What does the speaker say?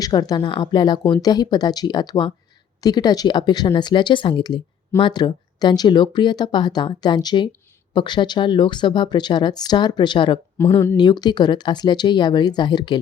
करताना आपल्याला कोणत्याही पदाची अथवा तिकिटाची अपेक्षा नसल्याचे सांगितले. मात्र त्यांची लोकप्रियता पाहता त्यांची पक्षाच्या लोकसभा प्रचारात स्टार प्रचारक म्हणून नियुक्ती करत असल्याचे यावेळी जाहीर केले.